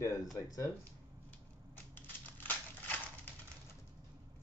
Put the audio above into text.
Zaitsev.